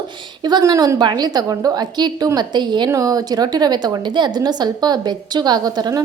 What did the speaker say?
ಇವಾಗ ನಾನು ಒಂದು ಬಾಣಲಿ ತಗೊಂಡು ಅಕ್ಕಿ ಹಿಟ್ಟು ಮತ್ತು ಏನು ಚಿರೋಟಿ ರವೆ ತೊಗೊಂಡಿದ್ದೆ, ಅದನ್ನು ಸ್ವಲ್ಪ ಬೆಚ್ಚಗಾಗೋ ಥರ.